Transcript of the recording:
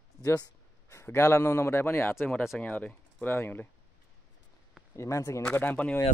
जस गाला नमोटाए पनि हात चाहिँ मोटाइसक्यो यहाँ अरे पुरा हिउँले। यो मान्छे हिँडेको डाम पनि हो यहाँ।